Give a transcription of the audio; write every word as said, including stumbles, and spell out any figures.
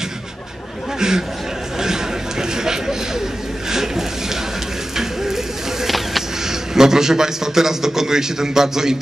No proszę Państwa, teraz dokonuje się ten bardzo